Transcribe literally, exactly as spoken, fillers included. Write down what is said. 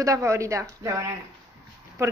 Fruta favorita. La banana.